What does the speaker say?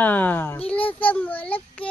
दिल से मोलब।